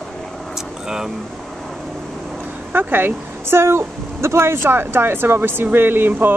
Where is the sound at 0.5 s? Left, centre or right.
Centre.